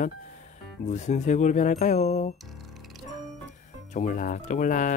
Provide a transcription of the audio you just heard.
무슨 색으로 변할까요? 자, 조물락 조물락.